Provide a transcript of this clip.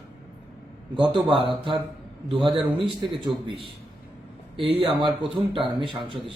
গতবার অর্থাৎ 2019 থেকে 24 এই আমার প্রথম টার্মে সাংসদ।